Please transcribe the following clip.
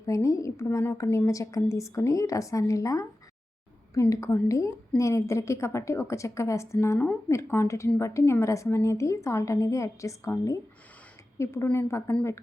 ఇప్పుడు మనం ఒక నిమ్మ చెక్కను తీసుకుని రసాన్ని ఇలా పిండుకోండి. నేను ఇద్దరికి కాబట్టి ఒక చెక్క వేస్తున్నాను. మీరు క్వాంటిటీని బట్టి నిమ్మరసం అనేది, సాల్ట్ అనేది యాడ్ చేసుకోండి. ఇప్పుడు నేను పక్కన పెట్టు.